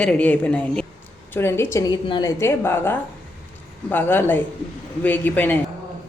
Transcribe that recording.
Ready అయిపోయినాయండి. చూడండి, శనగిత్తనాలు అయితే బాగా బాగా వేగిపోయినాయి.